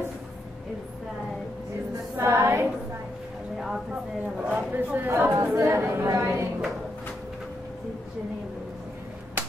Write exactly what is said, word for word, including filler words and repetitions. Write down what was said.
Is the Is the side of the opposite of a Opposite Opposite of a right angle. Teach your neighbors.